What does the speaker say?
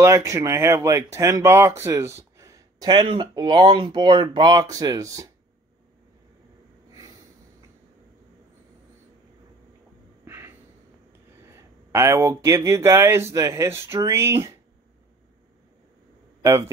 Collection. I have like 10 boxes, 10 longboard boxes. I will give you guys the history of